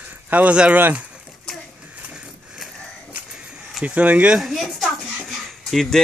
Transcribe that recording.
How was that run? You feeling good? I didn't stop that. You did.